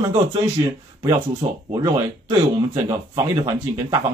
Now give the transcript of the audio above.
能够遵循，不要出错。我认为对我们整个防疫的环境跟大方。